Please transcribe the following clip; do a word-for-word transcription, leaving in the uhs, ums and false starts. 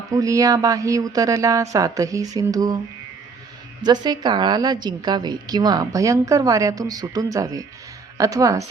Apulia बाही उतरला सातही सिंधू. जसे काळाला जिंकावे किंवा भयंकर वाऱ्यातून सुटून जावे अथवा.